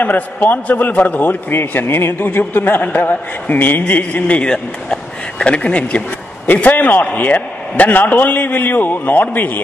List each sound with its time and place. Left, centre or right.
0.0 s a man's voice: left
1.5 s a man's voice: left
3.8 s a sound: left
4.5 s speech: centre
6.4 s a man's voice: left